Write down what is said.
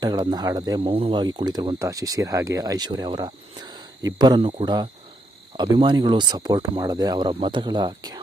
ಆಟಗಳನ್ನು ಆಡದೆ ಮೌನವಾಗಿ ಕುಳಿತಿರುವಂಥ ಶಿಶಿರ್ ಹಾಗೆ ಐಶ್ವರ್ಯ ಅವರ ಇಬ್ಬರನ್ನು ಕೂಡ ಅಭಿಮಾನಿಗಳು ಸಪೋರ್ಟ್ ಮಾಡದೆ ಅವರ ಮತಗಳ.